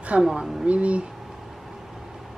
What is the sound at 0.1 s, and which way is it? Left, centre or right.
Speech, right.